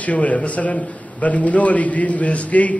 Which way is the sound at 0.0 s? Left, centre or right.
Left.